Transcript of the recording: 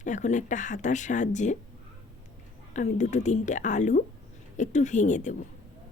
এখন একটা হাতার সাহায্যে আমি দুটো তিনটে আলু একটু ভেঙে দেব।